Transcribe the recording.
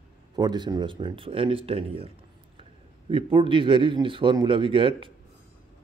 for this investment. So N is 10 here. We put these values in this formula, we get